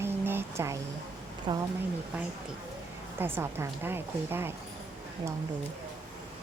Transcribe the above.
ไม่แน่ใจ เพราะไม่มีป้ายติด แต่สอบถามได้คุยได้ ลองดู